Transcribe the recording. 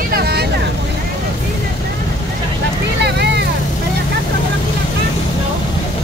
La fila, vea.